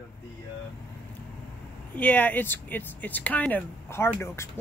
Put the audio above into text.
Of the Yeah, it's kind of hard to explain.